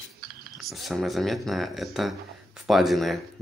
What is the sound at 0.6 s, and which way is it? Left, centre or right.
Speech, centre.